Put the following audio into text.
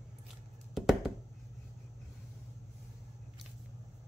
(no speech)